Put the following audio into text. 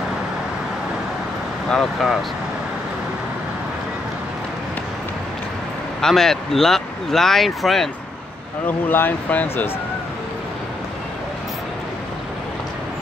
A lot of cars. I'm at Line Friends. I don't know who Line Friends is.